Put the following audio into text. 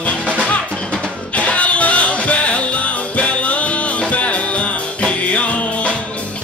É lampe, é lampe, é lampe, é Lampião.